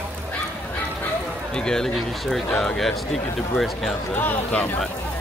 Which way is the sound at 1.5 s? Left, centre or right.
Centre.